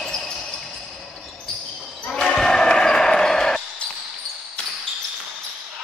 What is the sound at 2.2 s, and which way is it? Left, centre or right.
Basketball bounce, centre.